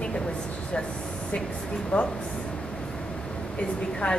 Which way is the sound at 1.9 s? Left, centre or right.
Left.